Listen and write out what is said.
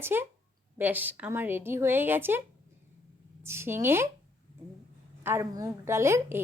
ব্যাস, আমার রেডি হয়ে গেছে ঝিঙে আর মুগ ডালের এই।